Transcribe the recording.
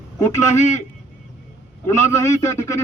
कुठलाही कुणालाही त्या ठिकाणी.